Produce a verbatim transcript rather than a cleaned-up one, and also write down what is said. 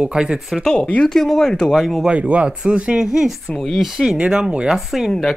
解説すると、ユーキューモバイルと Y モバイルは通信品質もいいし、値段も安いんだ。